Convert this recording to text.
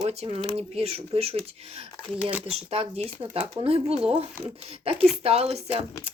Потім мені пишуть клієнти, що так, дійсно, так воно і було, так і сталося.